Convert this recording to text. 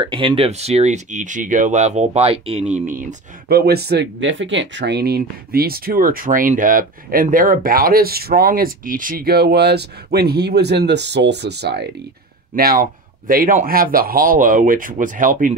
End of series Ichigo level by any means, but with significant training, these two are trained up and they're about as strong as Ichigo was when he was in the Soul Society. Now, they don't have the Hollow, which was helping.